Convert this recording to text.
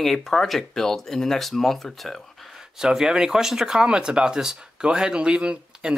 A project build in the next month or two. So if you have any questions or comments about this, go ahead and leave them in